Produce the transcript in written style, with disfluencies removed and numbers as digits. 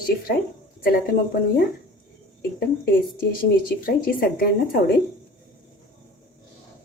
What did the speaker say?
मिरची फ्राय. चला तर मग बनवूया एकदम टेस्टी अशी मिरची फ्राय, जी सगळ्यांनाच आवडेल.